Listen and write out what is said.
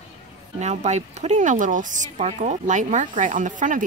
Now by putting the little sparkle light mark right on the front of the